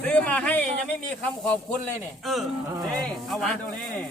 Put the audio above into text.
ซื้อมาให้ยังไม่มีคำขอบคุณเลยเนี่ย เออ นี่เอาไว้ตรงนี้นี่